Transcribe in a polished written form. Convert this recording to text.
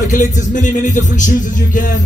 Collect as many, many different shoes as you can.